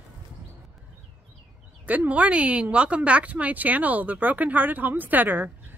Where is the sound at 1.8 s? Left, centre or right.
Right.